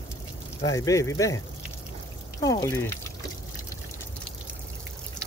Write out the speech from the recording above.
Dai, bevi, bevi. Oli.